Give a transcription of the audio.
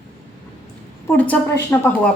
पुढचा प्रश्न पाहू.